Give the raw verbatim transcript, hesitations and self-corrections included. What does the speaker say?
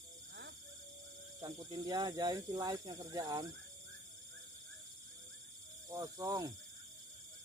Sangkutin dia aja, ini si live-nya kerjaan. Kosong.